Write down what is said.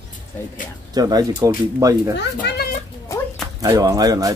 ស្រី5 ចុះណៃជាកូនទី3ណា បាទ។ ហើយរាល់ថ្ងៃណៃ។